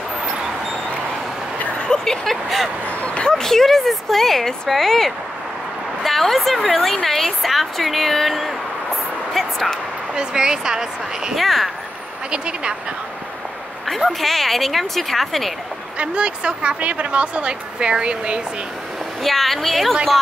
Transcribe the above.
How cute is this place, right? That was a really nice afternoon pit stop. It was very satisfying. Yeah. I can take a nap now. I'm okay. I think I'm too caffeinated. I'm like so caffeinated, but I'm also like very lazy. Yeah, and we ate a lot.